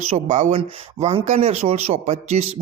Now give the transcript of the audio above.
52, Wankaner 1625.